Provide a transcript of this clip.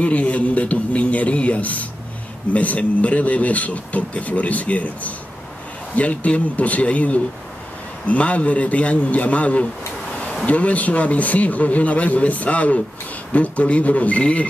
Virgen de tus niñerías, me sembré de besos porque florecieras. Ya el tiempo se ha ido, madre te han llamado, yo beso a mis hijos y una vez besado, busco libros viejos.